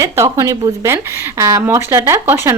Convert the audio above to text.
তখনই বুঝবেন মশলাটা কষানো।